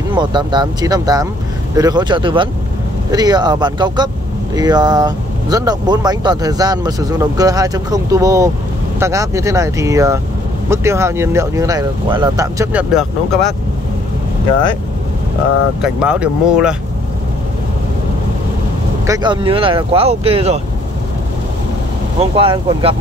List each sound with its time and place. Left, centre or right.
0.1 s speech: centre
15.8 s speech: centre
19.0 s speech: centre
22.3 s speech: centre